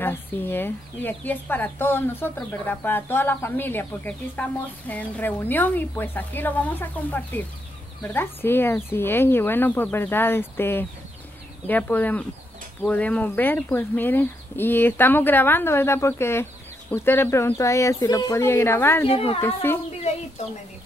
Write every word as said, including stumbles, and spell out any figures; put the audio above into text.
Así es. Y aquí es para todos nosotros, ¿verdad? Para toda la familia, porque aquí estamos en reunión y pues aquí lo vamos a compartir, ¿verdad? Sí, así es. Y bueno, pues verdad, este, ya podemos, podemos ver, pues miren. Y estamos grabando, ¿verdad? Porque usted le preguntó a ella si sí, lo podía grabar, dijo que sí. Un videíto, me dijo.